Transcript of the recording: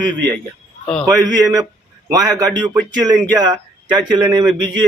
વી ગયા. પછી અમે વાહે ગાડીઓ 25 લઈને ગયા, ત્યાંથી લઈને અમે બીજી.